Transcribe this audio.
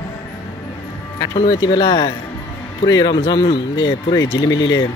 काठमाडौँ यति बेला पुरै रमझमले, पुरै झिलिमिलीले।